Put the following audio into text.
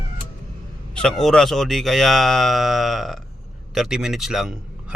Isang oras o di kaya 30 minutes lang.